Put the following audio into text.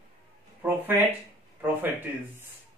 Prophet, prophetess.